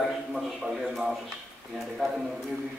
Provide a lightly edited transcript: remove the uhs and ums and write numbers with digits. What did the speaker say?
Του Τμήματος Ασφαλείας Νάουσας. Την 11η Νοεμβρίου.